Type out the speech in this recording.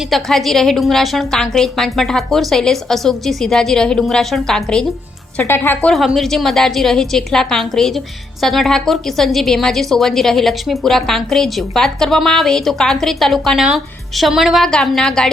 તખાજી રહે ડુંગરાસણ કાંકરેજ. પાંચમા ઠાકોર શૈલેષ અશોકજી સીધાજી રહે ડુંગરાસણ કાંકરેજ. છઠ્ઠા ઠાકોર હમીરજી મદારજી રહે ચેખલા કાંકરેજ. સાતમા ઠાકોર કિશનજી ભેમાજી સોવનજી રહે લક્ષ્મીપુરા કાંકરેજ. વાત કરવામાં આવે તો કાંકરેજ તાલુકાના સમણવા ગામના ગાડી.